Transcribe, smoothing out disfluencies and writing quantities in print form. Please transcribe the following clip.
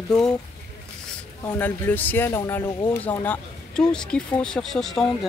On a le bleu ciel, on a le rose, on a tout ce qu'il faut sur ce stand.